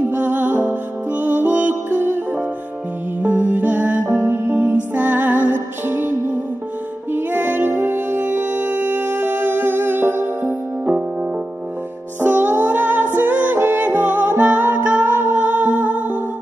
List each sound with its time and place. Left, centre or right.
0.1 s music: right
3.2 s music: right
12.2 s music: right